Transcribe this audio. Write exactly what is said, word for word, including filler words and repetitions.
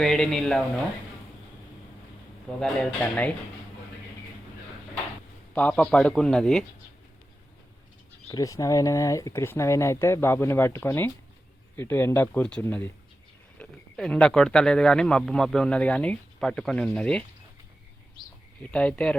వేడి నీళ్ళవును, పొగలు వెళ్తున్నాయి. పాప పడుకున్నది. కృష్ణవేణి కృష్ణవేణి అయితే బాబుని పట్టుకొని ఇటు ఎండ కూర్చున్నది. ఎండ కొడతలేదు కానీ మబ్బు మబ్బు ఉన్నది కానీ పట్టుకొని ఉన్నది. ఇటు అయితే.